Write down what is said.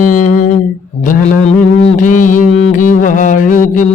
தனமின்றி இங்கு வாழுகின்ற.